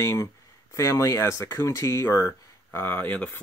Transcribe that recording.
Same family as the Coontie, or you know, the